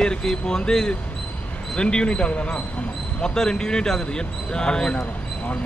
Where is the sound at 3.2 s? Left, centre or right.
Centre.